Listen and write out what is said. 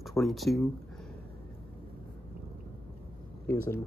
22. He was in